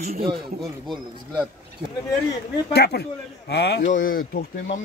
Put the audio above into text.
Yo'q, yo'q, bo'ldi, bo'ldi, взгляд. Gapir. Ha? Yo'q, yo'q, to'xtayman.